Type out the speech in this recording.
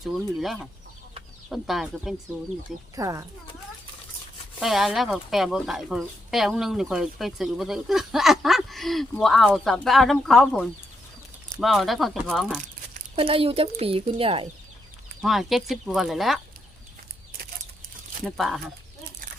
ศูนย์อยู่แล้วค่ะ คนตายก็เป็นศูนย์อยู่สิ ค่ะ แปลแล้วก็แปลบ่ได้ข่อยแปลองหนึงนี่ข่อยไปซื้อบ่ได้ บ่เอาสับไปเอาน้ำเขาพุ่นบ่เอาได้ของเจ้าของค่ะ เพิ่นอายุจักปีคุณยาย ห้า70กว่าเลยแล้วในป่าค่ะ